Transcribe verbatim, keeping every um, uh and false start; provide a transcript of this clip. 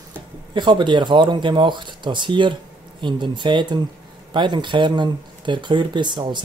Ich habe die Erfahrung gemacht, dass hier in den Fäden bei den Kernen der Kürbis als